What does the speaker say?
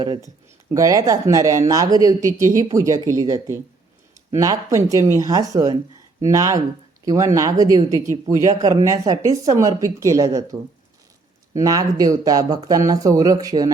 गळ्यात असणाऱ्या नागदेवतेचीही पूजा केली जाते. नागपंचमी हा सण नाग किंवा नागदेवतेची पूजा करण्यासाठीच समर्पित केला जातो. नागदेवता भक्तांना संरक्षण.